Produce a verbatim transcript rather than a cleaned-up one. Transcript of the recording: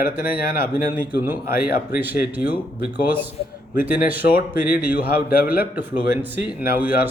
മാഡത്തിനെ ഞാൻ അഭിനന്ദിക്കുന്നു. I appreciate you because within a short period you have developed fluency. Now you are.